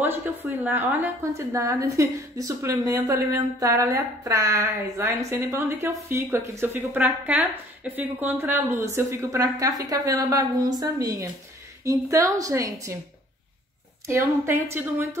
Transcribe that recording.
Hoje que eu fui lá, olha a quantidade de suplemento alimentar ali atrás. Ai, não sei nem pra onde que eu fico aqui. Se eu fico pra cá, eu fico contra a luz. Se eu fico pra cá, fica vendo a bagunça minha. Então, gente, eu não tenho tido muito